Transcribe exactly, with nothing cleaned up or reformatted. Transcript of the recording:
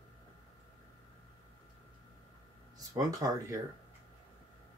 Just one card here.